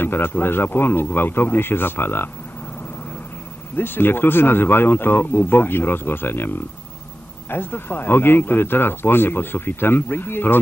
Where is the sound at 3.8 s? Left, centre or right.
Left.